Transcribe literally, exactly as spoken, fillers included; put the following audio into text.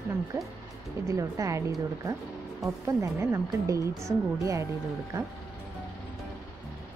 നമുക്ക് ഇതിലോട്ട് ആഡ് ചെയ്ത് കൊടുക്കാം. ഒപ്പം തന്നെ നമുക്ക് ഡേറ്റ്സും കൂടി ആഡ് ചെയ്ത് കൊടുക്കാം.